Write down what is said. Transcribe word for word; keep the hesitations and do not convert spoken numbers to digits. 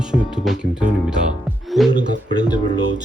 패션 유튜버 김태훈입니다. 오늘은 각 브랜드별로.